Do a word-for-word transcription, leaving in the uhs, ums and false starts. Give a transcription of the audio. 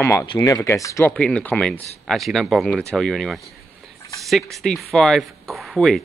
How much? You'll never guess. Drop it in the comments. Actually, don't bother, I'm gonna tell you anyway. sixty-five quid.